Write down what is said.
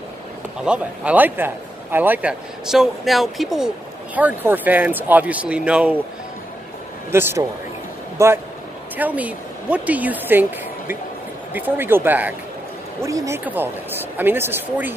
I love it. I like that. I like that. So now people, hardcore fans obviously know the story, but tell me, what do you think, before we go back, what do you make of all this? I mean, this is 40